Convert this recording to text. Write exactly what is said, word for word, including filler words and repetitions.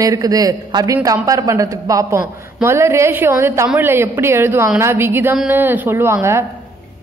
இருக்குது அப்படின்னு கம்பேர் பண்ணுறதுக்கு பார்ப்போம். முதல்ல ரேஷியோ வந்து தமிழில் எப்படி எழுதுவாங்கன்னா விகிதம்னு சொல்லுவாங்க.